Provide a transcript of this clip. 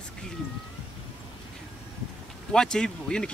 Cream. Wache hivyo, hiyo ni.